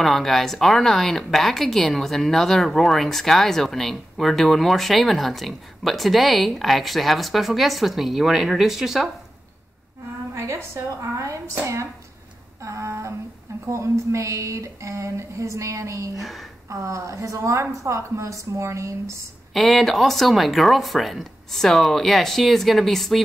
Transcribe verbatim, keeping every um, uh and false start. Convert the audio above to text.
On, guys? R nine back again with another Roaring Skies opening. We're doing more Shaymin hunting, but today I actually have a special guest with me. You want to introduce yourself? Um, I guess so. I'm Sam. Um, I'm Colton's maid and his nanny, uh, his alarm clock most mornings. And also my girlfriend. So yeah, she is going to be sleeping.